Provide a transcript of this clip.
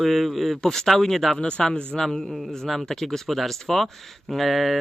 Powstały niedawno, sam znam takie gospodarstwo.